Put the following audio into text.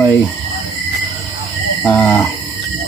Ay.